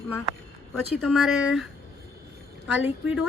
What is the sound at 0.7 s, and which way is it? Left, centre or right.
Speech, centre.